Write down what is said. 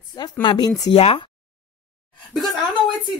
Lɛf Mabinti ya. Bikɔs a nɔ no wetin